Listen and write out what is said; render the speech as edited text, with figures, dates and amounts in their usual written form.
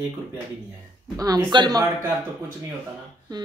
1 रुपया भी नहीं आया। हाँ, वो कल बढ़कर तो कुछ नहीं होता ना।